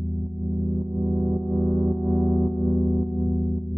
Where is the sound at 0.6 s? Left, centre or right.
Centre.